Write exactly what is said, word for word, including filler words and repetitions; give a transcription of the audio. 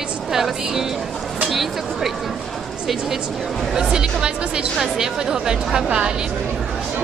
De tela assim, cinza com preto, cheio de redinha. O desfile que eu mais gostei de fazer foi do Roberto Cavalli.